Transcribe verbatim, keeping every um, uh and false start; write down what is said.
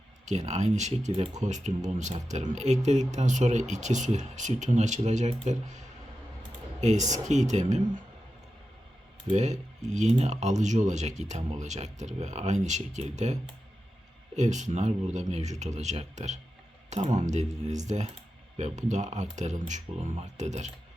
Gene aynı şekilde kostüm bonus aktarımı ekledikten sonra iki sütun açılacaktır. Eski itemim ve yeni alıcı olacak item olacaktır ve aynı şekilde efsunlar burada mevcut olacaktır. Tamam dediğinizde ve bu da aktarılmış bulunmaktadır.